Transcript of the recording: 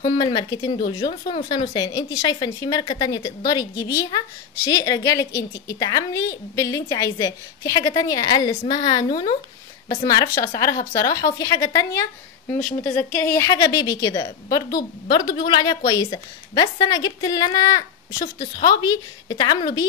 هما الماركتين دول جونسون وسانوسان. انت شايفه ان في ماركة تانية تقدري تجيبيها، شيء راجعلك انت، اتعاملي باللي انت عايزاه. في حاجة تانية أقل اسمها نونو، بس ما أعرفش اسعارها بصراحة. وفي حاجة تانية مش متذكرة، هي حاجة بيبي كده برضو بيقولوا عليها كويسة، بس أنا جبت اللي أنا شفت صحابي اتعاملوا بيه.